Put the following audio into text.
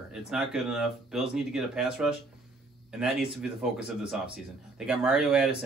It's not good enough. Bills need to get a pass rush, and that needs to be the focus of this offseason. They got Mario Addison.